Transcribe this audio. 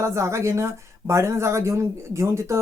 जागा घेणं, भाड्यानं जागा घेऊन घेऊन तिथं.